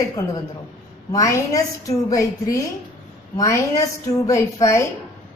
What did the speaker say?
கொண்டு வந்துரும். -2 by 3, -2 by 5.